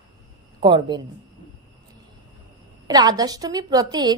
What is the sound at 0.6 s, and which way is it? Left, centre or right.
Speech, centre.